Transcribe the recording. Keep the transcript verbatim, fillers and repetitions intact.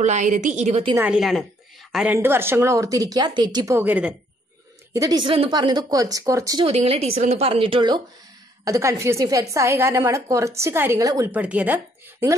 തൊള്ളായിരത്തി ഇരുപത്തിനാലിലാണ്. ആ രണ്ട് വർഷങ്ങൾ ഓർത്തിരിക്കുക, തെറ്റിപ്പോകരുത്. ഇത് ടീച്ചർ എന്ന് പറഞ്ഞത് കുറച്ച് ചോദ്യങ്ങളെ ടീച്ചർ എന്ന് പറഞ്ഞിട്ടുള്ളൂ. അത് കൺഫ്യൂസിങ് ഫാക്ട്സ് ആയ കാരണമാണ് കുറച്ച് കാര്യങ്ങൾ ഉൾപ്പെടുത്തിയത്. നിങ്ങൾ.